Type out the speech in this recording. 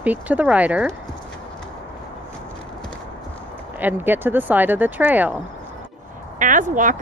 Speak to the rider and get to the side of the trail. As